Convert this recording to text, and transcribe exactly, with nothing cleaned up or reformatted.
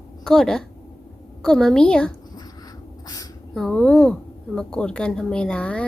โกรธเหรอ โกรธมามี่เหรอ โอ้มาโกรธกันทำไมล่ะ?